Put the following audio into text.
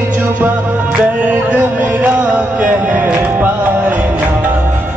जुबां दर्द मेरा कह पाए ना।